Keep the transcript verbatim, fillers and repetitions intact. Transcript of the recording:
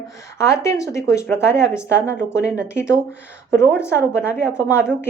આજ દિન સુધી કોઈ જ પ્રકારે આ વિસ્તારના લોકોને નથી તો રોડ સારો બનાવી આપવામાં આવ્યો કે.